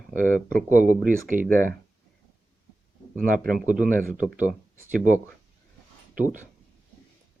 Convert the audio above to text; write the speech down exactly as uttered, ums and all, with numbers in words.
Прокол обрізки йде в напрямку донизу, тобто стібок тут.